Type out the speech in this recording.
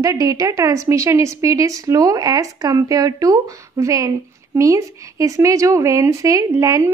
The data transmission speed is slow as compare to WAN. Means इसमें जो van से लैन।